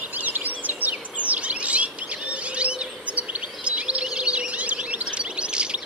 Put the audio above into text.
(no speech)